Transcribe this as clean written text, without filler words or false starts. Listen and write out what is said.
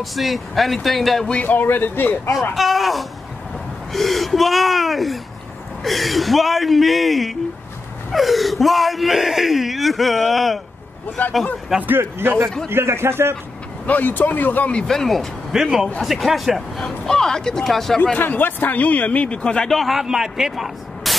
See anything that we already did. All right. Oh, why? Why me? Why me? Was that good? That's good. You guys got Cash App? No, you told me you got me Venmo. Venmo? I said Cash App. Oh, I get the Cash App right now. You can't Western Union me because I don't have my papers.